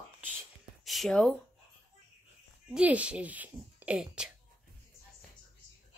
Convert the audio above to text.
So, this is it.